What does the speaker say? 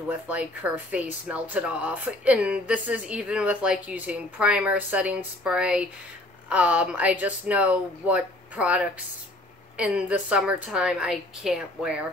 With like her face melted off. And this is even with like using primer, setting spray. I just know what products in the summertime I can't wear.